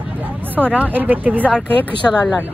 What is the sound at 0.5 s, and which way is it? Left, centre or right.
Speech, right.